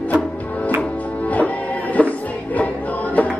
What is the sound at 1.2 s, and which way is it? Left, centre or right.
Music, left.